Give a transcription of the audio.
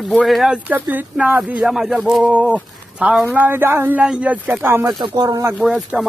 বয়ে আজকে পিট না দিয়া মাইজালবো, ছাউল নাই ডাল নাই, আজকে কাম একটা করন লাগবো আজকে।